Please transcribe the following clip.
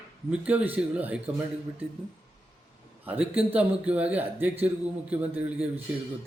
ಮಿಕ್ಕ ವಿಷಯಗಳು ಹೈಕಮಾಂಡಿಗೆ ಬಿಟ್ಟಿದ್ದು. ಅದಕ್ಕಿಂತ ಮುಖ್ಯವಾಗಿ ಅಧ್ಯಕ್ಷರಿಗೂ ಮುಖ್ಯಮಂತ್ರಿಗಳಿಗೆ ವಿಷಯಗಳು.